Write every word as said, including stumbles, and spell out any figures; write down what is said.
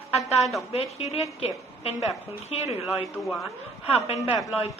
อัตราดอกเบี้ยที่เรียกเก็บเป็นแบบคงที่หรือลอยตัว หากเป็นแบบลอย